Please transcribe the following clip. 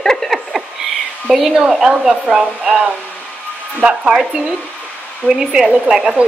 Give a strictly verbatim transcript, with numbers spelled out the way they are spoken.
But you know Elga from um, that cartoon? When you say I look like, I thought.